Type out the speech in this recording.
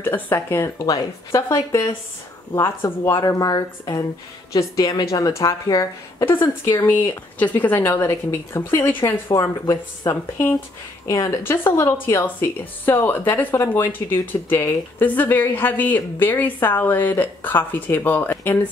A second life. Stuff like this, lots of watermarks and just damage on the top here. It doesn't scare me just because I know that it can be completely transformed with some paint and just a little TLC. So that is what I'm going to do today. This is a very heavy, very solid coffee table, and